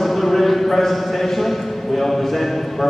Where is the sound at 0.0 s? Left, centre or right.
Centre.